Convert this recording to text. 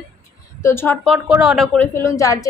তো ঝটপট করে অর্ডার করে ফেলুন যার।